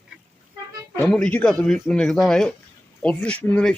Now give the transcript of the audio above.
Ben bunun iki katı büyüklüğündeki danayı 33 bin liraya.